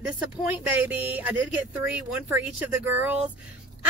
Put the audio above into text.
Disappoint, baby. I did get three, one for each of the girls.